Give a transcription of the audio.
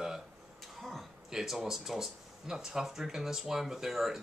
Huh. Yeah, it's almost not tough drinking this wine, but there are.